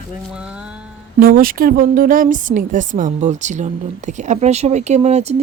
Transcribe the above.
নমস্কার বন্ধুরা, আমি স্নিগ্ধাস মাম বলছি লন্ডন থেকে। আপনারা সবাই কেমন আছেন?